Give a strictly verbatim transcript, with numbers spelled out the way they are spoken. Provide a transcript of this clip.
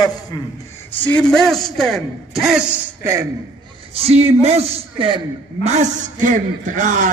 Sie mussten testen. Sie mussten Masken tragen.